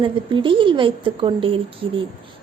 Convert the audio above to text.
எனது பிடியில் வைத்துக் கொண்டிருக்கிறேன்.